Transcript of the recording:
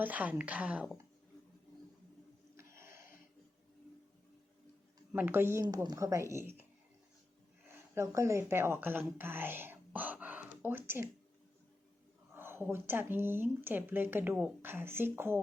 ทานข้าว มันก็ยิ่งบวมเข้าไปอีก เราก็เลยไปออกกำลังกาย โอ้เจ็บ โหจับอย่างนี้ยิ่งเจ็บเลยกระดูกค่ะซี่โครง